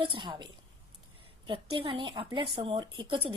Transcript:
राहावे. प्रत्येकाने आपल्यासमोर एकच.